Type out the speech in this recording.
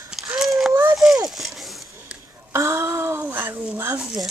I love it. Oh, I love this.